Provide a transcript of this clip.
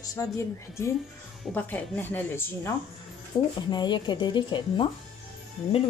10 ديال الوحدين، وباقي عندنا هنا العجينة، وهنايا كذلك عندنا الملوي.